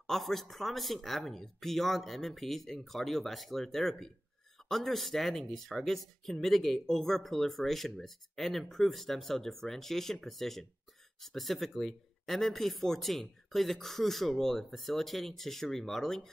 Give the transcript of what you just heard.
Offers promising avenues beyond MMPs in cardiovascular therapy. Understanding these targets can mitigate overproliferation risks and improve stem cell differentiation precision. Specifically, MMP14 plays a crucial role in facilitating tissue remodeling